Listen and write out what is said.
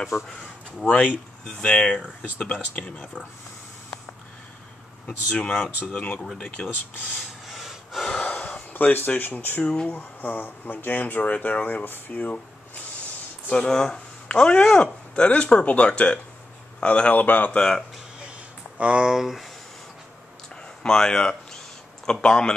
Ever. Right there is the best game ever. Let's zoom out so it doesn't look ridiculous. PlayStation 2. My games are right there. I only have a few. But, oh yeah, that is purple duct tape. How the hell about that? My, Abomination.